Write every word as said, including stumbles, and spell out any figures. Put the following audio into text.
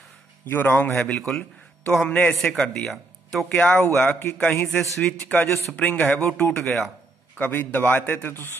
जो रॉन्ग है बिल्कुल। तो हमने ऐसे कर दिया, तो क्या हुआ कि कहीं से स्विच का जो स्प्रिंग है वो टूट गया। कभी दबाते थे तो।